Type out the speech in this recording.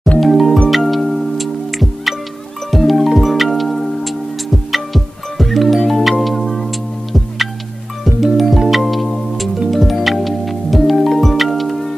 (no speech)